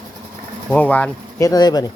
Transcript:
หัวหวานเฮ็ดอะไรบ่นี่